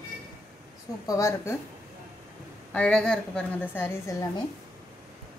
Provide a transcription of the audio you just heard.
சூப்பராக இருக்குது, அழகாக இருக்குது பாருங்கள் இந்த சாரீஸ் எல்லாமே.